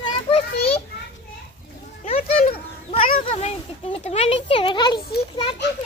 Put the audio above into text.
খুশি নতুন বড় মানে তুমি তো মানে খালি শীত লাগতেছে।